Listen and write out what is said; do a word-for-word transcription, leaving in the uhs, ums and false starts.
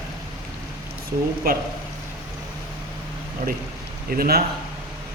Super. ನೋಡಿ, ಇದನ್ನು.